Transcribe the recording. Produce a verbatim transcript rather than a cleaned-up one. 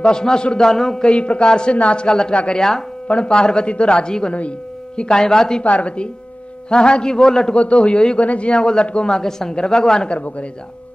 भस्मासुर दानो कई प्रकार से नाच का लटका करया, पण पार्वती तो राजी को नहीं कि काई बात हुई पार्वती। हाँ हाँ कि वो लटको तो हुयो ही कोने जिया को लटको माँ के शंकर भगवान करबो करे जा।